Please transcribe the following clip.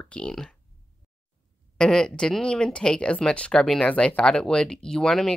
And it didn't even take as much scrubbing as I thought it would. You want to make